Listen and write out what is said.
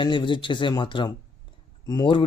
Visit చేసే మాత్రం more.